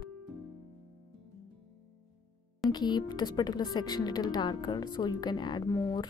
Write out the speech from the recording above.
Keep this particular section a little darker so you can add more.